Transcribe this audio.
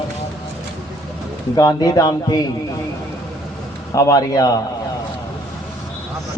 ગાંધીધામથી અમારી આ.